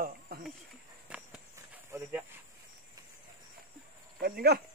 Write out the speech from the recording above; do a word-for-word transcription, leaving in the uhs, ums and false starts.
Ode ja. Jingga.